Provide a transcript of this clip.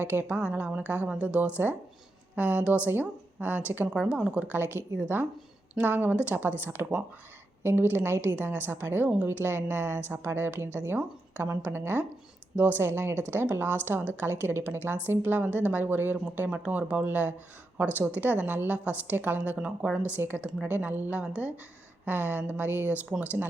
கேட்பான். அதனால் அவனுக்காக வந்து தோசையும் சிக்கன் குழம்பு, அவனுக்கு ஒரு கலக்கி. இதுதான். நாங்கள் வந்து சப்பாத்தி சாப்பிட்டுக்குவோம். எங்கள் வீட்டில் நைட்டு இதாங்க சாப்பாடு. உங்கள் வீட்டில் என்ன சாப்பாடு அப்படின்றதையும் கமெண்ட் பண்ணுங்கள். தோசை எல்லாம் எடுத்துட்டேன். இப்போ லாஸ்ட்டாக வந்து கலக்கி ரெடி பண்ணிக்கலாம். சிம்பிளாக வந்து இந்த மாதிரி ஒரே ஒரு முட்டையை மட்டும் ஒரு பவுலில் உடச்சி ஊற்றிட்டு அதை நல்லா ஃபஸ்ட்டே கலந்துக்கணும். குழம்பு சேர்க்கறதுக்கு முன்னாடியே நல்லா வந்து இந்த மாதிரி ஸ்பூன் வச்சு நல்லா.